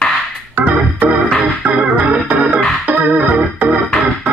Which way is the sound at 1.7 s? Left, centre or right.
Right.